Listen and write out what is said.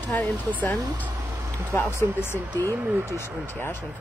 Total interessant und war auch so ein bisschen demütig und ja, schon.